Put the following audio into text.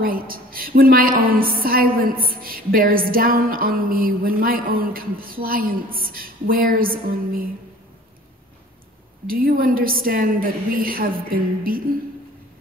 Right, when my own silence bears down on me, when my own compliance wears on me. Do you understand that we have been beaten?